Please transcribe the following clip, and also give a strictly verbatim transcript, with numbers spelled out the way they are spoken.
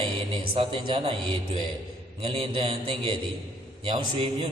ရေးနှင့်စာသင်ကြားနိုင်ရေးအတွက် ငလျင်ဒဏ်သင့်ခဲ့သည့် ညောင်ရွှေမြို့။